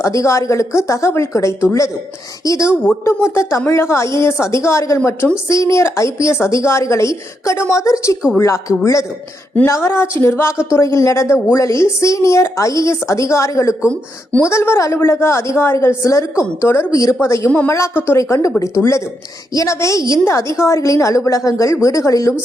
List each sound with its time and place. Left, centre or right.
0.0 s a woman's voice: left